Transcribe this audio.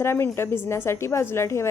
15 मिनिटं भिजण्यासाठी बाजूला ठेवायचं.